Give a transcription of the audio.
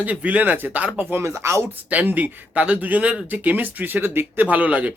যে ভিলেন আছে তার পারফরমেন্স আউটস্ট্যান্ডিং, তাদের দুজনের যে কেমিস্ট্রি সেটা দেখতে ভালো লাগে।